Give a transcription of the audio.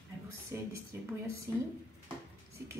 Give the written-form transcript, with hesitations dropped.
Aí você distribui assim, se quiser.